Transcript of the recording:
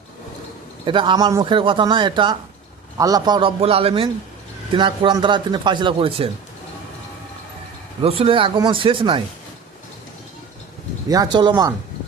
এটা আমার মুখের কথা না, এটা আল্লাহ পাক রাব্বুল আলামিন তিনার কোরআন দ্বারা তিনি ফায়সালা করেছেন। রসুলের আগমন শেষ নাই, ইহা চলমান।